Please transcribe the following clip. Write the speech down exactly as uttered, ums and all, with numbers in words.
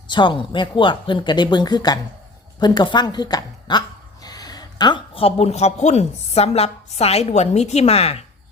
ช่องแม่ครัวเพิ่นก็ได้เบิ่งคือกัน เพิ่นก็ฟังคือกันเนาะ เอาขอบบุญขอบคุณสำหรับสายด่วนมีที่มา